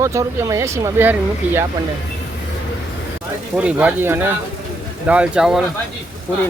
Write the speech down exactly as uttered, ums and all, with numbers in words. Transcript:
સો રૂપિયામાં એસીમાં બિહારીને મૂકી જાય આપણને. પૂરી ભાજી અને દાલ ચાવલ પૂરી.